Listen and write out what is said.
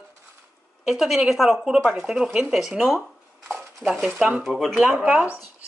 Esto tiene que estar oscuro para que esté crujiente, si no, las que están blancas.